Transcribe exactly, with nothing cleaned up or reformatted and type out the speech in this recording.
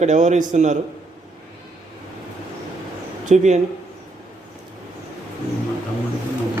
ఇక్కడ ఎవరు ఇస్తున్నారు చూపియండి. మా తమ్ముడికి మా.